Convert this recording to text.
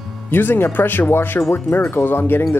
Using a pressure washer worked miracles on getting the